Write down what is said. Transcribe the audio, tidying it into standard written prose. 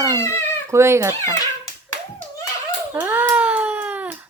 고양이 같다. 아.